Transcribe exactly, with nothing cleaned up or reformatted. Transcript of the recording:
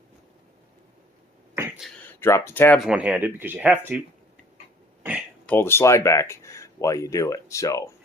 Drop the tabs one-handed because you have to pull the slide back while you do it. So.